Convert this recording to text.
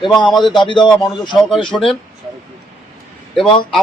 এবং আমাদের দাবি দেওয়া মনোযোগ সহকারে শোনেন এবং।